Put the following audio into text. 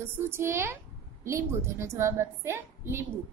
શું છે? લીંબુ. તો એનો જવાબ આપશે લીંબુ.